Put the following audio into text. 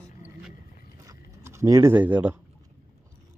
Medium size കേട്ടോ.